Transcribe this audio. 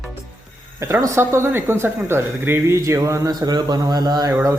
मित्रांनो, 7 वाजून 59 मिनिटं झाले. ग्रेव्ही, जेवण सगळं बनवायला एवढा.